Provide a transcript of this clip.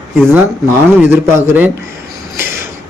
இதுதான் நானும் எதிர்பார்க்கிறேன்.